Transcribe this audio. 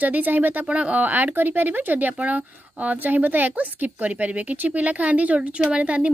ଯଦି ଚାହିଁବେ ତ ଆପଣ ଆଡ଼୍ କରିପାରିବେ, ଯଦି ଆପଣ ଚାହିଁବେ ତ ଏହାକୁ ସ୍କିପ୍ କରିପାରିବେ। କିଛି ପିଲା ଖାଆନ୍ତି, ଛୋଟ ଛୁଆମାନେ ଥାଆନ୍ତି।